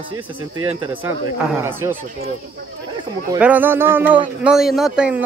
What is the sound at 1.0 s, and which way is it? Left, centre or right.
Speech, centre.